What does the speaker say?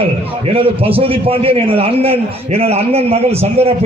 எனது பசுபதி பாண்டியன் எனது அண்ணன், எனது அண்ணன் மகள் சந்தன.